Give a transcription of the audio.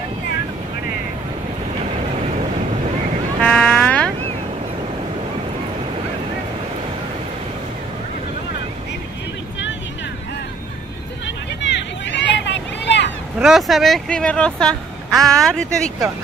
A. Rosa, a ver, escribe Rosa. A, te dicto.